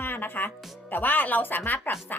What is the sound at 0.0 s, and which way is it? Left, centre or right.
A woman's voice, left.